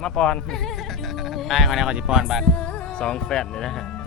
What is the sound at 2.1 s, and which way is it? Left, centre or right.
Speech, centre.